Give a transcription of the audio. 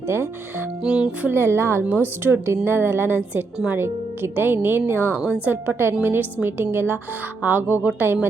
Full ಎಲ್ಲ almost dinner ಎಲ್ಲ ನಾನು ಸೆಟ್ ಮಾಡಿಕ್ಕಿದ್ದೆ. ಇನ್ನೇನು ಒಂದು ಸ್ವಲ್ಪ 10 ಮಿನಿಟ್ಸ್ ಮೀಟಿಂಗೆಲ್ಲ ಆಗೋಗೋ ಟೈಮಲ್ಲಿ.